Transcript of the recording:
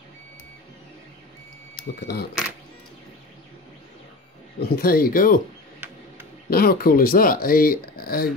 Look at that. And there you go. Now how cool is that? A